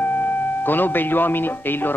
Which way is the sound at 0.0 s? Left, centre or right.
Left.